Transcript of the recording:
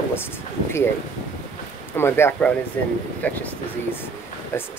PA. And my background is in infectious disease,